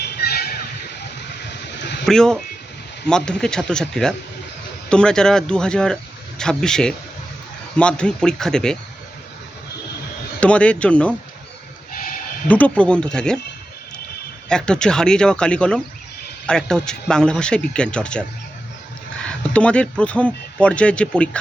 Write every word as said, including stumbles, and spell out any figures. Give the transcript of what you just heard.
প্রিয় মাধ্যমিকের ছাত্রছাত্রীরা, তোমরা যারা দু হাজার ছাব্বিশে মাধ্যমিক পরীক্ষা দেবে, তোমাদের জন্য দুটো প্রবন্ধ থাকে। একটা হচ্ছে হারিয়ে যাওয়া কালিকলম, আর একটা হচ্ছে বাংলা ভাষায় বিজ্ঞান চর্চা। তোমাদের প্রথম পর্যায়ের যে পরীক্ষা।